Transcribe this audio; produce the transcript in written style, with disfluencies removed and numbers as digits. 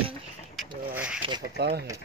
Ja,